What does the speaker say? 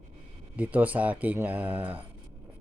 Dito sa aking